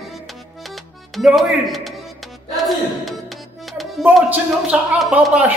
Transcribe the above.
Noril! Tati! Bon, ti nonm sa apa w pa.